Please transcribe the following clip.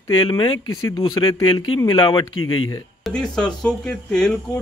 तेल में किसी दूसरे तेल की मिलावट की गई है। यदि सरसों के तेल को